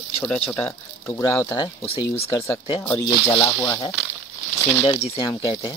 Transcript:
छोटा छोटा टुकड़ा होता है उसे यूज़ कर सकते हैं। और ये जला हुआ है सिंडर जिसे हम कहते हैं।